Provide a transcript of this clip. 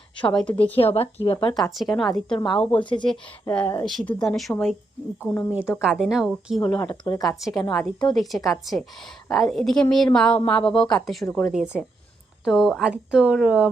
সবাই তো দেখে অবাক, কী ব্যাপার কাঁদছে কেন? আদিত্যর মাও বলছে যে সিঁদুরদানের সময় কোনো মেয়ে তো কাঁদে না, ও কী হলো হঠাৎ করে কাঁদছে কেন? আদিত্যও দেখছে কাঁদছে, আর এদিকে মেয়ের মা বাবাও কাঁদতে শুরু করে দিয়েছে। তো আদিত্যর